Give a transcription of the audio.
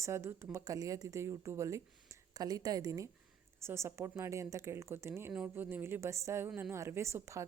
ಹೊಸದು ತುಂಬ ಕಲಿಯೋದಿದೆ, ಯೂಟ್ಯೂಬಲ್ಲಿ ಕಲಿತಾ ಇದ್ದೀನಿ. ಸೊ ಸಪೋರ್ಟ್ ಮಾಡಿ ಅಂತ ಕೇಳ್ಕೊತೀನಿ. ನೋಡ್ಬೋದು ನೀವು ಇಲ್ಲಿ ಬಸ್ಸಾರು ನಾನು ಅರವೆ ಸೊಪ್ಪು ಹಾಕಿ.